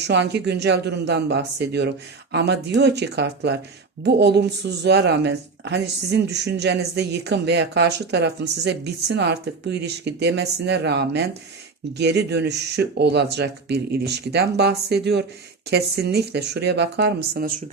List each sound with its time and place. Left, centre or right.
0.0 s speech: right